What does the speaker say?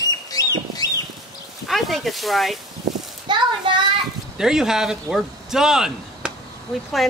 I think it's right. No, not. There you have it. We're done. We plan.